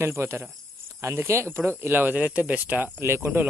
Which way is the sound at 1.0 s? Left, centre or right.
Right.